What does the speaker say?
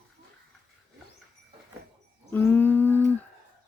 อืม